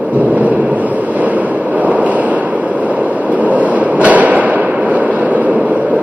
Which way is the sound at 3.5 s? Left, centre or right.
Right.